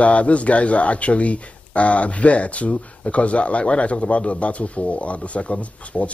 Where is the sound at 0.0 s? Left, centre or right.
Left.